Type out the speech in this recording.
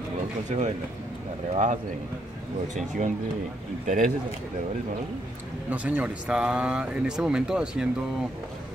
El consejo de las rebajas o exención de intereses a los deudores morosos. No, señor, está en este momento haciendo